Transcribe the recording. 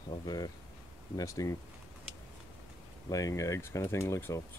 of nesting, laying eggs kind of thing, like so.